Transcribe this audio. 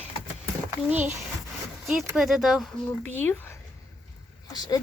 Мені дід передав голубів.